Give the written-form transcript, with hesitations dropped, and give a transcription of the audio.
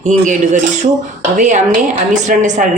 હિંગ એડ કરીશું. હવે આમને આ મિશ્રણને સારી